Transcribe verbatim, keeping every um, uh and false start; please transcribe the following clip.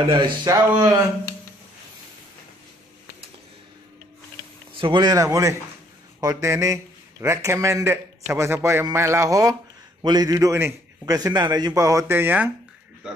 Ada shower. So boleh lah, boleh. Hotel ni recommended. Siapa-siapa yang main Lahore boleh duduk ni. Bukan senang nak jumpa hotel yang.